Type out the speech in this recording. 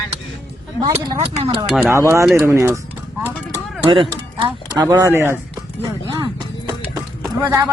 भाजीला राहत नाही मला वाटतं. मला आबाळ आले रे म्हणे आज. होय रे. हा? आबाळ आले आज. एवढे हा? रोज आबा.